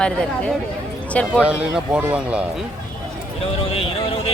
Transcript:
மாதிரி தான் இருக்குது. சரி போட்டு. இல்லைன்னா போடுவாங்களா?